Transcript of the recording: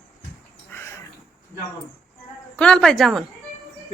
कुणाला पाहिजे जामून?